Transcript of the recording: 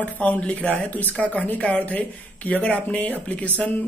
Found लिख रहा है। तो इसका कहने का अर्थ है कि अगर आपने एप्लीकेशन